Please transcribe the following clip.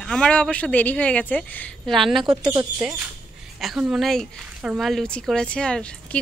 আমারও অবশ্য দেরি হয়ে গেছে রান্না করতে করতে। এখন মনে হয় ওর মা লুচি করেছে, আর কি।